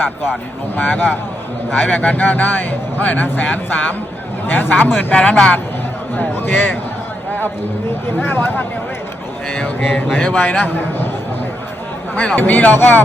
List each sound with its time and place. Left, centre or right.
0.8 s speech: left
5.1 s speech: centre
6.1 s speech: left
8.0 s speech: left
9.5 s speech: left
9.8 s a sound: centre
10.2 s speech: left
12.1 s speech: left